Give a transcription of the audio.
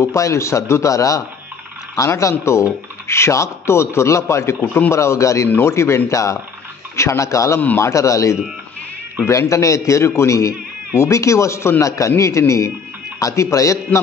రూపాయలు సర్దుతారా అనటంతో షాక్తో తుర్లపాటి కుటుంబరావు గారి నోటి వెంట క్షణకాలం మాట రాలేదు. వెంటనే తేరుకుని ఉబికి వస్తున్న కన్నీటిని అతి ప్రయత్నం.